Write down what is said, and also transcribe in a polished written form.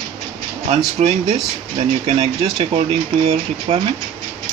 Unscrewing this, then you can adjust according to your requirement.